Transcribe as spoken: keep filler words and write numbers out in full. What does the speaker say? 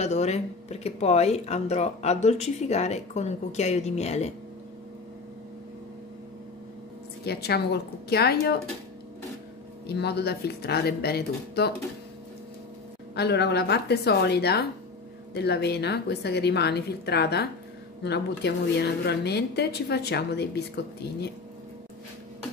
Perché poi andrò a dolcificare con un cucchiaio di miele. Schiacciamo col cucchiaio in modo da filtrare bene tutto. Allora, con la parte solida dell'avena, questa che rimane filtrata, non la buttiamo via naturalmente, ci facciamo dei biscottini.